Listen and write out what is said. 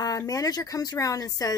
Manager comes around and says,